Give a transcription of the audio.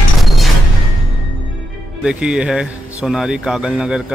देखिए ये है सोनारी कागल नगर का।